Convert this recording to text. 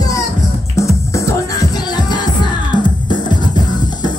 Tonaca en la casa.